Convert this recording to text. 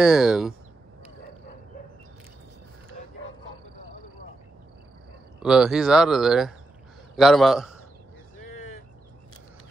In. Look, he's out of there. Got him out.